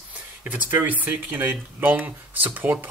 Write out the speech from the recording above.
If it's very thick, you need long support